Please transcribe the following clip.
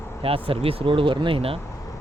ह्या सर्व्हिस रोडवरनं आहे ना.